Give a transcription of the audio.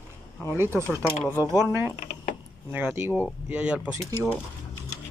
Estamos listos, soltamos los dos bornes, negativo y allá el positivo.